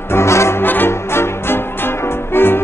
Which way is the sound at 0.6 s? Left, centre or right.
Left.